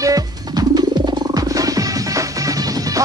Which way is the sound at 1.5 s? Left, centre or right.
Right.